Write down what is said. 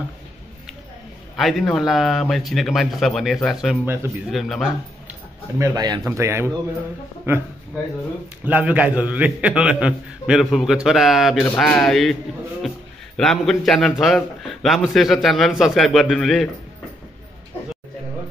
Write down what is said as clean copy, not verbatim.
आइदिनु होला, मैले चिनेको मान्छे छ भने यसो स्वयंमा यसो भिजिट गर्ने बेलामा। अनि मेरो भाइ ह्यान्डसम छ यहाँ। लभ you गाइजहरू रे। मेरो फुपूको छोरा, मेरो भाइ रामुको पनि च्यानल छ, रामु श्रेष्ठ च्यानल पनि सब्सक्राइब गरिदिनु रे।